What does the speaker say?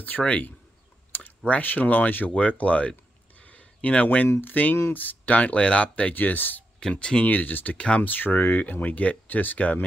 Three, rationalise your workload. You know, when things don't let up, they just continue to come through, and we just go,